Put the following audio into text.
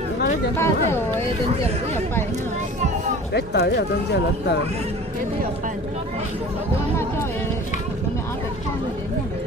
Cái tới là tên giờ là tờ. Cái tới là.